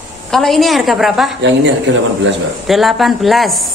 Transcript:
Kalau ini harga berapa? Yang ini harga 18, Mbak. 18.